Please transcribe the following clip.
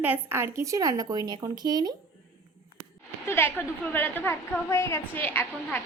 ব্যাস, আর কিছু রান্না করিনি, এখন খেয়ে নিই। তো দেখো দুপুরবেলা তো ভাত খাওয়া হয়ে গেছে, এখন ভাত।